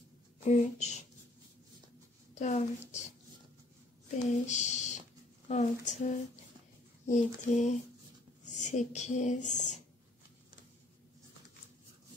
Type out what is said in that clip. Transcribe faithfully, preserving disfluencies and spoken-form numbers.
üç, dört, beş, altı, yedi, sekiz.